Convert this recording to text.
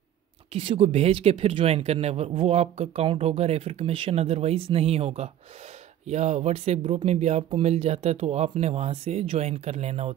किसी को भेज के फिर ज्वाइन करना है, वो आपका काउंट होगा refer commission, otherwise नहीं होगा। या व्हाट्सएप ग्रुप में भी आपको मिल जाता है तो आपने वहाँ से ज्वाइन कर लेना होता।